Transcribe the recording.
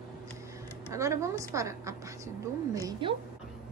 Agora, vamos para a parte do meio.